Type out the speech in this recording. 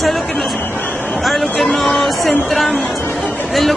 A lo que nos centramos, en lo